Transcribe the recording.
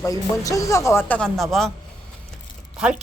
뭔 천사가 왔다 갔나 봐.